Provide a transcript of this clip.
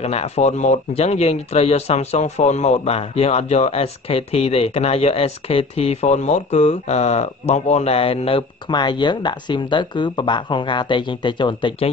ខណៈ phone mode អញ្ចឹងយើងត្រូវយក Samsung phone mode បាទយើងអត់យក SKT ទេ។កាលណាយក SKT phone mode គឺបងប្អូនដែលនៅខ្មែរយើងដាក់ SIM ទៅគឺពិបាកក្នុងការទេចេញទេចូលបន្តិចអញ្ចឹង។